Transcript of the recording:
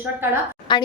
काढा. आणि.